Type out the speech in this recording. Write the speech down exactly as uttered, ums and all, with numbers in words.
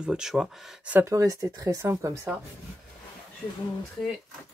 Votre choix. Ça peut rester très simple comme ça. Je vais vous montrer.